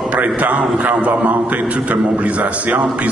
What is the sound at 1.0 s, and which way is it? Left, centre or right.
A man's voice, right.